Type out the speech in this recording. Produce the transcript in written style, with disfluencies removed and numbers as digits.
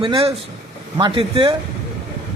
মাটিতে।